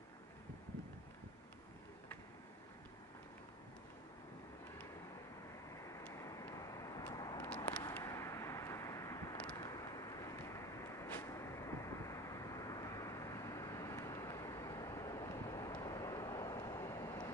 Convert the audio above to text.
(no speech)